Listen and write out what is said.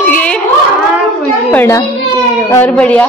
प्रणाम। और बढ़िया।